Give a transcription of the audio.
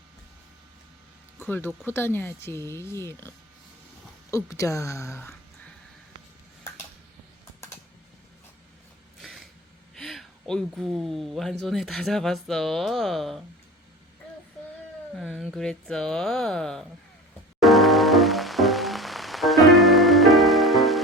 그걸 놓고 다녀야지. 으자. 어이구, 한 손에 다 잡았어. 응, 그랬어.